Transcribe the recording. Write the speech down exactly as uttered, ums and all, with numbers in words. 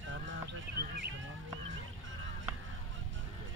Tarlalarda.